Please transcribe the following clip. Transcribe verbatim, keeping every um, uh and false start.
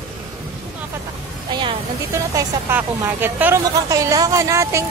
Kumapatak. Ayan, nandito na tayo sa Paco Market. Pero mukhang kailangan nating